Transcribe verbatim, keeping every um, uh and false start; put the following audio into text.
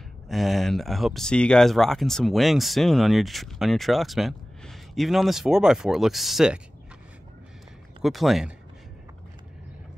And I hope to see you guys rocking some wings soon on your on your trucks, man. Even on this four by four, it looks sick. Quit playing.